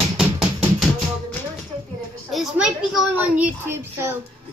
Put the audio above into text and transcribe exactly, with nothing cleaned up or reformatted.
This might be going on YouTube, so.